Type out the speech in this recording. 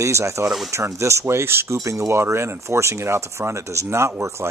These, I thought it would turn this way, scooping the water in and forcing it out the front. It does not work like